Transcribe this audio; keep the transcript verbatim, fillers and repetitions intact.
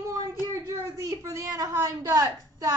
Worn Gear jersey for the Anaheim Ducks,